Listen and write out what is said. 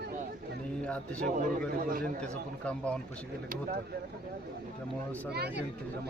आणि अतिशय गोरगरीब जनतेचं पण काम भावांपाशी गेलं की होतं. त्यामुळं सगळ्या जनतेच्या.